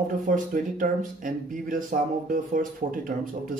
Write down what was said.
Of the first 20 terms and B be the sum of the first 40 terms of the